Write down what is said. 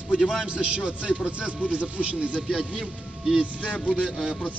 Сподіваємося, що цей процес буде запущений за 5 днів, і це буде процес.